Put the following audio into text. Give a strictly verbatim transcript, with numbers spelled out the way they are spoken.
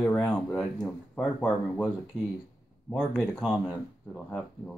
Around, but I, you know, fire department was a key. Marv made a comment that I'll have, you know,